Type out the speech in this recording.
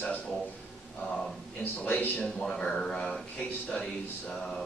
Successful installation, one of our case studies.